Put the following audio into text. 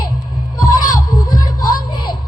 তোরা পুজোর গন্ধে।